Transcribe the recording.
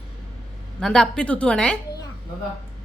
നന്ദ അപ്പി തുത്തുവാണേ.